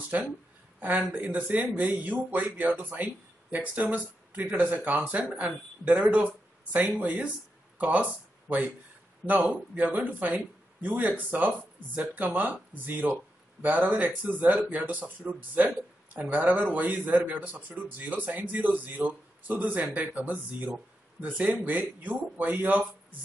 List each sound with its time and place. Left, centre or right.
0.1 s a man's voice: right